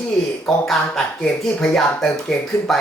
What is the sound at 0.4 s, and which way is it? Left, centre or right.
Speech, centre.